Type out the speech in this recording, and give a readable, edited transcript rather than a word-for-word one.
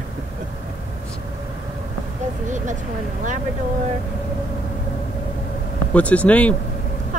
Doesn't eat much more than a Labrador. What's his name?